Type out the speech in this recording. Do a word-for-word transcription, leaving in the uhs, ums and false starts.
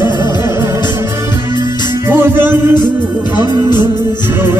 고장도 없는.